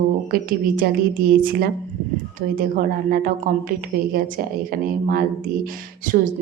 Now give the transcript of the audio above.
ওকে TV চালিয়ে দিয়েছিলাম। তো এই দেখো রান্নাটাও কমপ্লিট হয়ে গেছে। আর এখানে মাছ দিয়ে সজনে।